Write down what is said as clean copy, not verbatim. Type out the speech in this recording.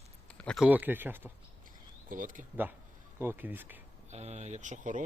А колодки часто? Колодки? Да. Колодки, диски. Якщо хороші.